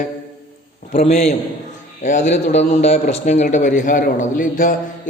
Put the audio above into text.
പ്രമേയം, അതിനെ തുടർന്നുണ്ടായ പ്രശ്നങ്ങളുടെ പരിഹാരമാണ്. അതിൽ യുദ്ധ.